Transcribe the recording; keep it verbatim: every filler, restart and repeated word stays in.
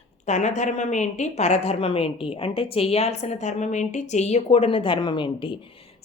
తన ధర్మం ఏంటి, పరధర్మం ఏంటి, అంటే చెయ్యాల్సిన ధర్మం ఏంటి, చెయ్యకూడని ధర్మం ఏంటి.